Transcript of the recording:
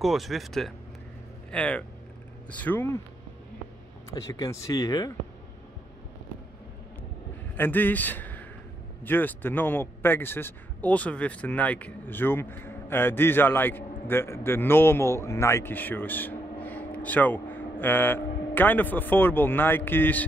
Course with the Air Zoom, as you can see here. And these, just the normal Pegasus, also with the Nike Zoom. These are like the normal Nike shoes. So kind of affordable Nikes.